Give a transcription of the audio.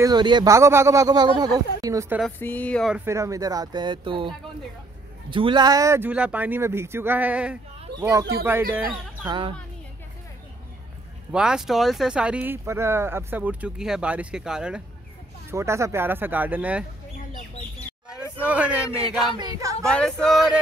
हो रही है, भागो भागो भागो भागो भागो। उस तरफ थी और फिर हम इधर आते हैं तो झूला है, झूला पानी में भीग चुका है, वो ऑक्यूपाइड है। हाँ वहाँ स्टॉल्स है सारी, पर अब सब उठ चुकी है बारिश के कारण। छोटा सा प्यारा सा गार्डन है। बरसो रे मेघा बरसो रे।